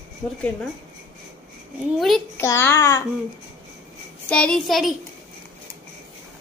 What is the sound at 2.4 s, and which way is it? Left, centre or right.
Speech, centre.